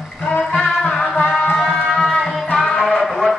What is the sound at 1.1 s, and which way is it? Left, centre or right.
Music, left.